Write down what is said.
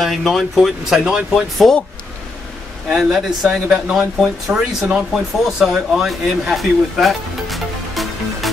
Saying 9.4, and that is saying about 9.3, so 9.4, so I am happy with that.